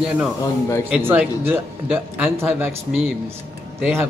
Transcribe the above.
Yeah, no. It's like Unvaccinated kids. The anti-vax memes. They have